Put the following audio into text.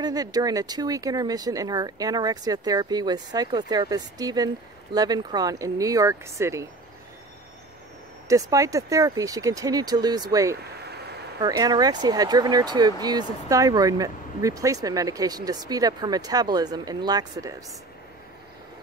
It during a 2-week intermission in her anorexia therapy with psychotherapist Steven Levenkron in New York City. Despite the therapy, she continued to lose weight. Her anorexia had driven her to abuse thyroid replacement medication to speed up her metabolism and laxatives.